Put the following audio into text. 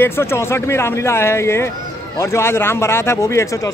164वीं रामलीला है ये, और जो आज राम बारात है वो भी 164।